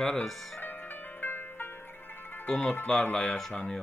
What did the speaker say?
Yaşarız, umutlarla yaşanıyor.